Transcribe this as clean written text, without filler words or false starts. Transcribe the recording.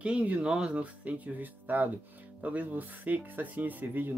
Quem de nós não se sente injustiçado? Talvez você que está assistindo esse vídeo.